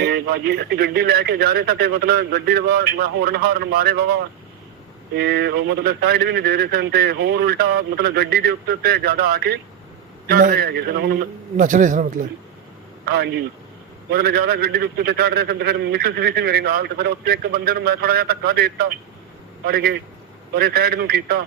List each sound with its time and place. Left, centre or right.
0.0 s a man's voice: right
5.2 s a man's voice: right